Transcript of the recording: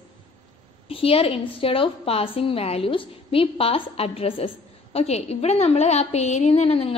Here instead of passing values we pass addresses. Okay, ഇവിടെ നമ്മൾ ആ പേരിൽ നിന്ന് തന്നെ നിങ്ങൾ